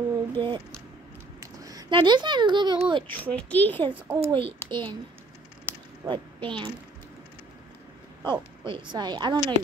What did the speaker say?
A little bit. Now this hand is gonna be a little bit tricky because it's all the way in. But damn. Oh, wait, sorry. I don't know.